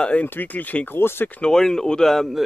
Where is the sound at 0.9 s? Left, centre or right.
Left.